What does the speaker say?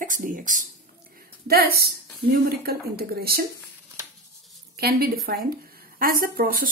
X dx. Thus, numerical integration can be defined as the process